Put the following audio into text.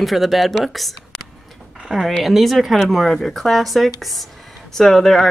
For the bad books. Alright, and these are kind of more of your classics. So there are